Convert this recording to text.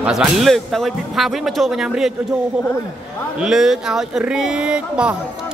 បាទ ស្វាលើកទៅឲ្យពីផាវិនមកចូលកញ្ញាំរាជ អូយ លើកឲ្យរាជបោះ។